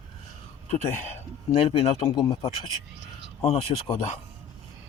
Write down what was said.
Tutaj najlepiej na tą gumę patrzeć. Ona się składa.